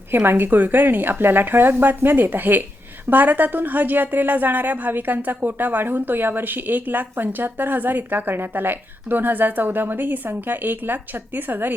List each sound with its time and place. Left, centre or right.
0.1 s a woman's voice: right